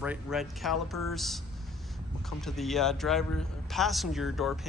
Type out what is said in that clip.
Bright red calipers. We'll come to the passenger door panel.